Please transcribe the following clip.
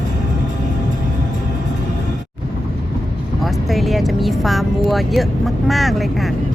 ออสเตรเลียจะมีฟาร์มวัวเยอะมาก ๆ เลยค่ะ